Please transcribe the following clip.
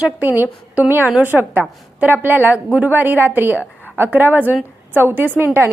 शक्तीने तुम्ही आणू शकता. तर आपल्याला गुरुवारी रात्री 11 वाजून 34 मिनिटांनी.